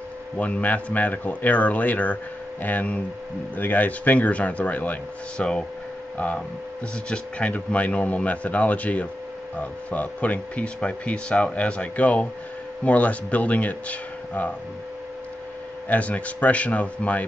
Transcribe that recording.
One mathematical error later, and the guy's fingers aren't the right length. So this is just kind of my normal methodology of putting piece by piece out as I go, more or less building it as an expression of my